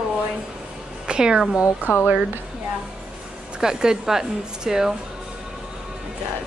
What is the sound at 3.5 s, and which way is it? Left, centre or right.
A woman's voice, centre.